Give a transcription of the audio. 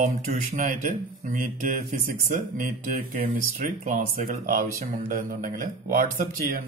Home ട്യൂഷനായിട്ട് NEET physics, NEET chemistry ക്ലാസ്സുകൾ ആവശ്യമുണ്ട് എന്നുണ്ടെങ്കിൽ വാട്സപ്പ് ചെയ്യേണ്ട.